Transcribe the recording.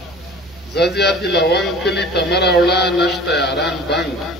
ځه زیاتې لونګ کلي ته مه راوړه، نشته یاران بنګ.